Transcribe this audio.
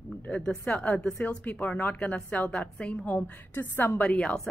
The salespeople are not going to sell that same home to somebody else.